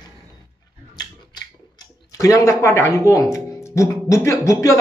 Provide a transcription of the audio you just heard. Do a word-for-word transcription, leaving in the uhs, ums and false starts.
그냥 닭발이 아니고 무, 무뼈, 무뼈.